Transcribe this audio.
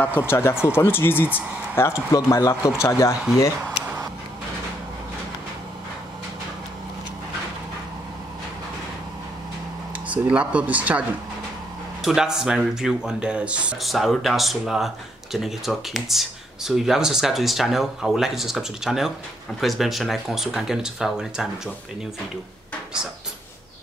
Laptop charger. So for me to use it, I have to plug my laptop charger here. So the laptop is charging. So that's my review on the Saroda solar generator kit. So if you haven't subscribed to this channel, I would like you to subscribe to the channel and press the bell icon so you can get notified anytime I drop a new video. Peace out.